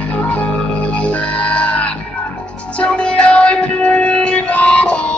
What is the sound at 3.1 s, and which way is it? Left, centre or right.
Music, left.